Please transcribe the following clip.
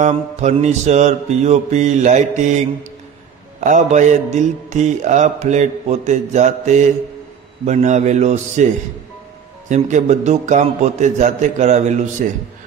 Furniture, POP, lighting. આ ભાઈએ દિલથી આ ફ્લેટ પોતે જાતે બનાવેલો છે, જેમ કે બધું કામ પોતે જાતે કરાવેલું છે.